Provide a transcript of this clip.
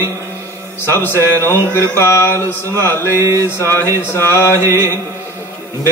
सब सैनो कृपाल संभाले साहे साहे।